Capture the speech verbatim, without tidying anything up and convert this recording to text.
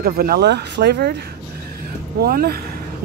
A vanilla flavored one.